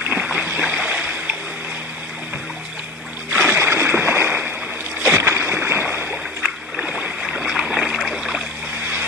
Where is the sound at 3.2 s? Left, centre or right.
Right.